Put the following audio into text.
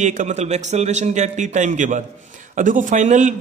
का मतलब एक्सेलरेशन क्या है टी टाइम के बाद। अब देखो फाइनल।